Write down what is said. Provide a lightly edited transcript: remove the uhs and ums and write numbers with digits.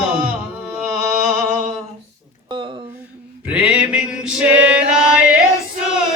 ప్రేమించేదా యేసు.